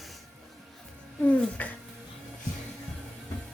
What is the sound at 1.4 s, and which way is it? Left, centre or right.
Speech, left.